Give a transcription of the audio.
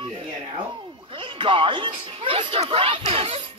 You know? Hey, guys! Mr. Breakfast!